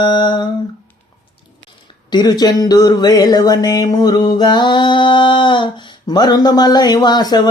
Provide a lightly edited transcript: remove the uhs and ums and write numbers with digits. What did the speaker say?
Tiruchendur వేలవనే Muruga, మరుందమలై Vasava.